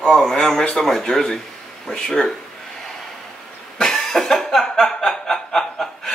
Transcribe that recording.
Oh man, I messed up my jersey, my shirt.